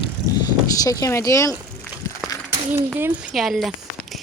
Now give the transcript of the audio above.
Çekemedim. İndim geldim.